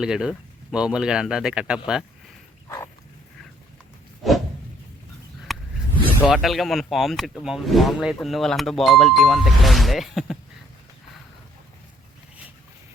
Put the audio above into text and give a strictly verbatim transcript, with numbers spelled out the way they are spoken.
గడు బాహుబలి గడు అంటే అదే కట్టప్ప. టోటల్గా మన ఫామ్ చుట్టూ మామూలు ఫామ్లో అయితే ఉన్న వాళ్ళంతా బాహుబలి టీం అంతా ఇక్కడ ఉంది.